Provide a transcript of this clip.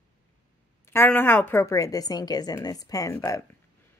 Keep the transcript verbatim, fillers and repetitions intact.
I don't know how appropriate this ink is in this pen, but.